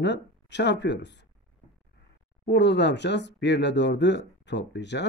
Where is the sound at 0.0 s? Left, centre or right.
Left.